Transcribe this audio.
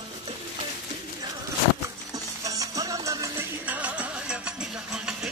Bas paraları Leyla'ya.